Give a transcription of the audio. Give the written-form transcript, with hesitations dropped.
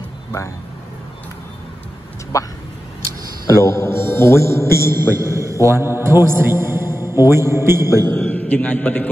បាទច្បាស់ ហឡូ1 2 3 1 2 3 1 2 3យើងអាចបិទ។